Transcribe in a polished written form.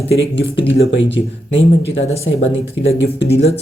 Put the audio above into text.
एक गिफ्ट दिलं पाहिजे. नाही म्हणजे दादासाहेबांनी तिला गिफ्ट दिलंच.